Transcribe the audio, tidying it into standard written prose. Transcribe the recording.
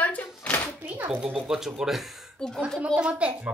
ボコボコチョコレート。ボコボコ。待って待って。